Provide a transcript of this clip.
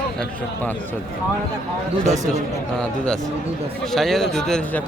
105 14। দুধ আছে। হ্যাঁ, দুধ আছে। দুধ আছে। সাইয়াদের দুধের হিসাব।